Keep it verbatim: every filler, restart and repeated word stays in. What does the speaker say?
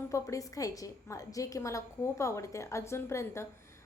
पपडीच खायची, जे की मला खूप आवडते अजूनपर्यंत.